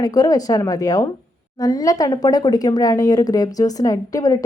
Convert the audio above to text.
മണിക്കൂർ വെച്ചാൽ മതിയാവും. നല്ല തണുപ്പോടെ കുടിക്കുമ്പോഴാണ് ഈ ഒരു ഗ്രേപ്പ് ജ്യൂസിന് അടിപൊളി.